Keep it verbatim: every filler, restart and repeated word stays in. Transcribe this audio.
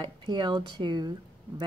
P L two.